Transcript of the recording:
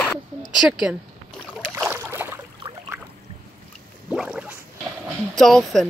Chicken. Dolphin.